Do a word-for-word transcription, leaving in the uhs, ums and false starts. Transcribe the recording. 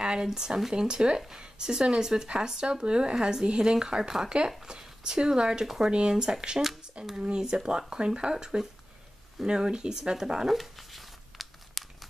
Added something to it. So this one is with pastel blue. It has the hidden card pocket, two large accordion sections, and then the Ziploc coin pouch with no adhesive at the bottom.